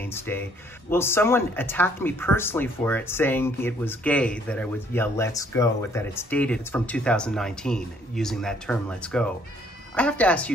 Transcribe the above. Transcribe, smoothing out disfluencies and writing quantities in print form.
Day. Well, someone attacked me personally for it, saying it was gay that I would yell, "Let's go," that it's dated. It's from 2019, using that term, "let's go." I have to ask you